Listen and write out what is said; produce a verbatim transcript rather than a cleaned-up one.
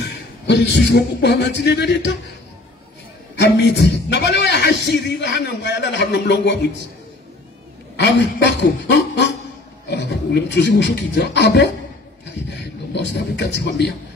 Wali sushwa kwa matile leta. Hamiti. Na wale wa hashiri hana mbaya lala hana mlongo wa mwiti. Ami bako. Ha ha. Ule mtuzi hushukita abo. La ilaha illallah, sitabi kati kwambia.